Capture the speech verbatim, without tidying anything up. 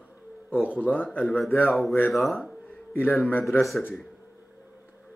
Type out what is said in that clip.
Okula, el veda'u veda, ilel medreseti.